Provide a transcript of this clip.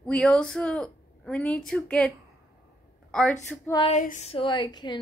We need to get art supplies so I can.